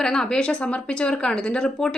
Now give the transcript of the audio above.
പറയുന്ന അപേക്ഷ സമർപ്പിച്ചവർക്കാണ് ഇതിന്റെ റിപ്പോർട്ട്.